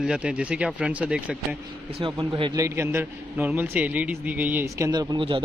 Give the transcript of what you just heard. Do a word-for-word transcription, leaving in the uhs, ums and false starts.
मिल जाते हैं। जैसे कि आप फ्रंट से देख सकते हैं, इसमें अपन को हेडलाइट के अंदर नॉर्मल सी एलईडीज दी गई है। इसके अंदर अपन को ज़्यादा।